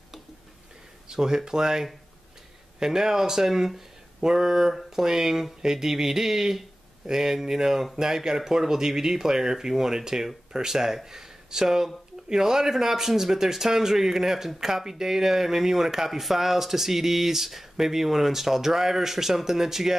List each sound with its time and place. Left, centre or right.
1.0 s speech: right